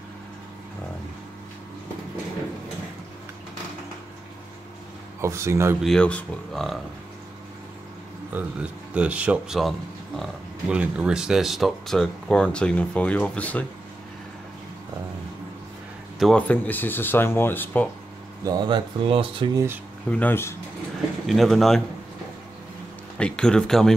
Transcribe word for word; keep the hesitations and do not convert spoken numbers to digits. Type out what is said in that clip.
Um, obviously nobody else, uh, the, the shops aren't uh, willing to risk their stock to quarantine them for you, obviously. Um, do I think this is the same white spot that I've had for the last two years? Who knows? You never know. It could have come in.